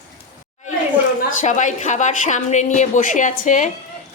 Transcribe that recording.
সবাই খাবার সামনে নিয়ে বসে আছে।